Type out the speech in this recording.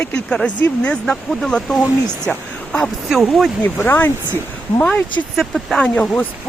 Декілька разів не знаходила того місця. А сьогодні вранці, маючи це питання, Господь.